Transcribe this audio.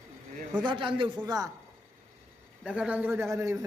সোজা টান দেও, সোজা। দেখা টান দিলে দেখা বেরিয়ে।